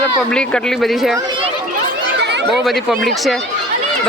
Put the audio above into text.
Public કેટલી બધી છે, બહુ બધી પબ્લિક છે.